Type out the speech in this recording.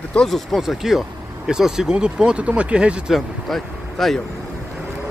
Todos os pontos aqui, ó. Esse é o segundo ponto, estamos aqui registrando. Tá aí, ó.